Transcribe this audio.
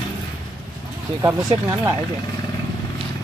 Chị cầm cái siết ngắn lại chị.